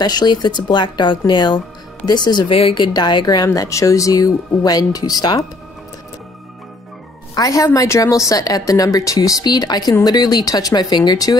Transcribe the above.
Especially if it's a Blackdog nail. This is a very good diagram that shows you when to stop. I have my Dremel set at the number 2 speed. I can literally touch my finger to